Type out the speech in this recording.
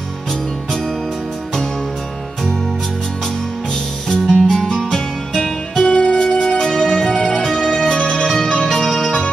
(no speech)